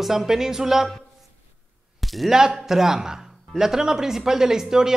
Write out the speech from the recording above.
Busan Península. La trama. La trama principal de la historia